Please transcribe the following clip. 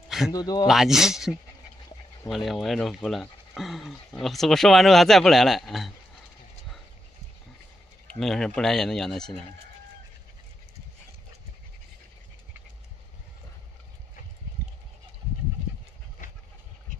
多多。垃圾！我连我也都服了。我说完之后他再不来了。没有事，不来也能养得起来。